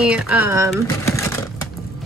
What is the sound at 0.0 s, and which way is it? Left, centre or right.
Speech, centre.